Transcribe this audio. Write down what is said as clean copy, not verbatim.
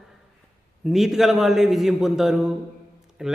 నీతి గల వాళ్ళే విజయం పొందుతారు.